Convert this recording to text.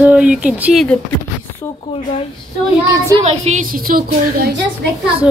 So you can see the place is so cold, guys. So you can see my face is so cold, guys. Just wake up.